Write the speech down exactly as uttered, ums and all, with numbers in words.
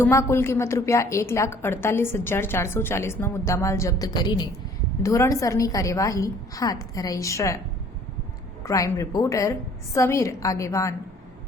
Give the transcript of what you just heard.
વધુમાં કુલ કિંમત રૂપિયા એક લાખ અડતાલીસ હજાર ચારસો ચાલીસનો મુદ્દામાલ જપ્ત કરીને ધોરણસરની કાર્યવાહી હાથ ધરાઈ છે. ક્રાઇમ રિપોર્ટર સમીર આગેવાન.